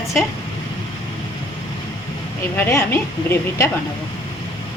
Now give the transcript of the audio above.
আছে। এবারে আমি গ্রেভিটা বানাবো।